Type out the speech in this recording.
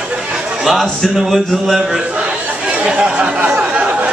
Lost in the Woods of Leverett.